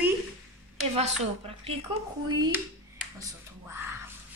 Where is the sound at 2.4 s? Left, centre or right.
Centre.